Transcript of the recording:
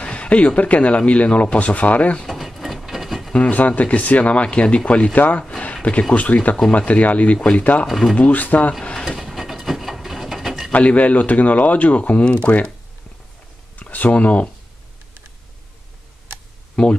E io perché nella 1000 non lo posso fare? Nonostante che sia una macchina di qualità, perché è costruita con materiali di qualità, robusta, a livello tecnologico comunque sono molto.